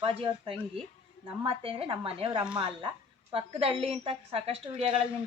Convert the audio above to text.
ಅಪ್ಪಾಜಿಯವ್ರ ತಂಗಿ. ನಮ್ಮ ಅತ್ತೆ ಅಂದರೆ ನಮ್ಮ ಮನೆಯವ್ರ ಅಮ್ಮ ಅಲ್ಲ, ಪಕ್ಕದ ಹಳ್ಳಿ ಅಂತ ಸಾಕಷ್ಟು ವಿಡಿಯೋಗಳಲ್ಲಿ ನಿಮ್ಗೆ.